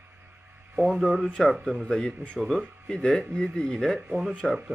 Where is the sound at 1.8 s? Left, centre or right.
Centre.